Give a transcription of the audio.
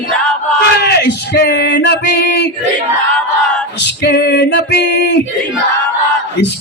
ইশকে নবী, ইশকে নবী।